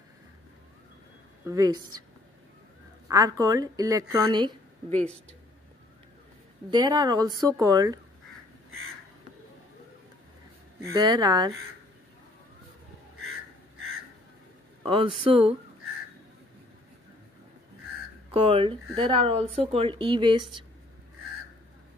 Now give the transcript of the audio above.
Waste are called electronic waste. There are also called e-waste.